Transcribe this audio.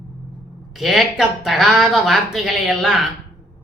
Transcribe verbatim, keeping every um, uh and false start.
கேட்கத்தகாத வார்த்தைகளை எல்லாம்.